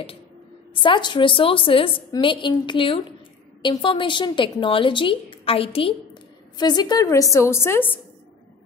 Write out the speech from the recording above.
Such resources may include information technology, IT, physical resources.